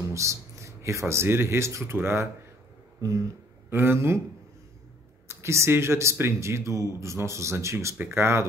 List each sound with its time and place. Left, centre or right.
0.1 s speech: right
3.0 s speech: right
3.7 s speech: right
5.3 s speech: right